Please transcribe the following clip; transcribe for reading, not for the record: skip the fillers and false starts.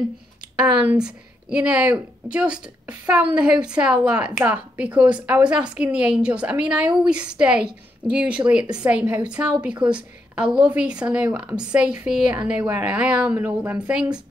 And, you know, just found the hotel like that because I was asking the angels. I mean, I always stay usually at the same hotel because I love it. I know I'm safe here. I know where I am and all them things.